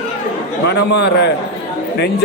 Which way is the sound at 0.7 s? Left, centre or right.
Left.